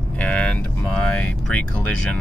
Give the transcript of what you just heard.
And my pre-collision